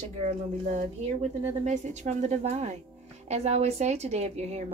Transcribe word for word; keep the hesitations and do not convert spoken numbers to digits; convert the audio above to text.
Your girl Lumi Love here with another message from the divine. As I always say today, if you're hearing